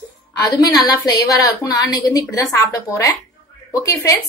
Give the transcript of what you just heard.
அதுவுமே நல்லா ஃப்ளேவரா இருக்கும். நான் இன்னைக்கு வந்து இப்படிதான் சாப்பிட போறேன். Okay friends.